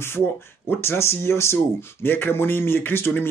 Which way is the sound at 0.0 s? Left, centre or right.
Left.